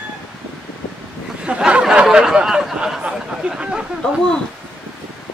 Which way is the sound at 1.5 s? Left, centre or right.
Centre.